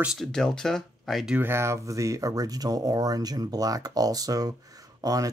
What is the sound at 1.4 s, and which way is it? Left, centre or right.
Speech, right.